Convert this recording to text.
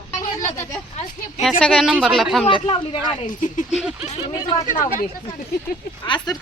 ह्या सगळ्या नंबरला थांबल्यात. लावली त्या गाड्यांची, तुम्हीच वाट लावली. आज तर.